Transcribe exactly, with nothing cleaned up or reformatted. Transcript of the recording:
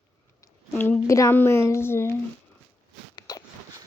Gramy z.